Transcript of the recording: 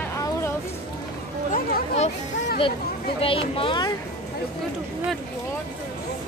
Out of the Dubai Mall. Look at that water.